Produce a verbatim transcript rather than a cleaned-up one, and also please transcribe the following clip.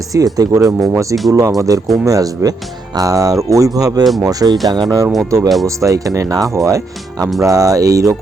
এতে করে মৌমাছিগুলো আমাদের কমে আসবে। আর ওইভাবে মশারি টাঙানোর মতো ব্যবস্থা এখানে না হওয়ায় আমরা এইরকম।